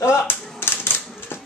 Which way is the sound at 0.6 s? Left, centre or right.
Left.